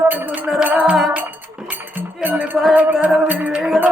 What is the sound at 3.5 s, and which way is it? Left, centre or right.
Music, centre.